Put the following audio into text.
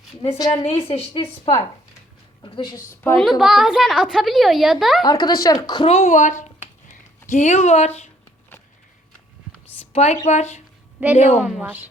Mesela neyi seçti? Spike. Arkadaşlar, Spike'a Onu bakın. Bazen atabiliyor ya da Arkadaşlar, Crow var. Gale var. Spike var. Ve Leon var.